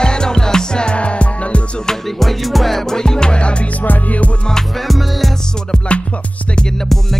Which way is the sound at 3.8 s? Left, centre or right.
Left.